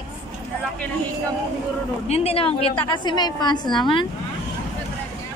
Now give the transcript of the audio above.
Laki ng hikab siguro doon. Hindi naman kita kasi may pants naman.